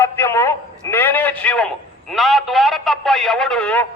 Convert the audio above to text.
సత్యము, నేనే జీవము, నా ద్వారా తప్ప ఎవడు.